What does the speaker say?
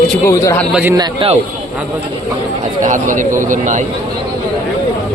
কিছু কবুতর হাত বাজির না একটাও? আজকে হাত বাজির কবুতর নাই।